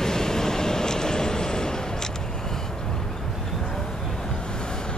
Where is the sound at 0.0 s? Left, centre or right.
Centre.